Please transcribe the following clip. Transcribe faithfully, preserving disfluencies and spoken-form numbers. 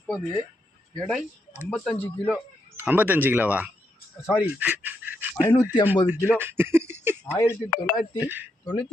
முப்பது, எடை ஐம்பத்தஞ்சு கிலோ. ஐம்பத்தஞ்சு கிலோவா? சாரி, ஐநூற்றி ஐம்பது கிலோ. ஆயிரத்தி தொள்ளாயிரத்தி தொண்ணூற்றி.